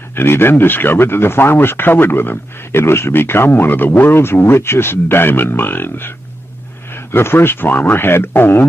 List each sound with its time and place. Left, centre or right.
0.1 s speech: left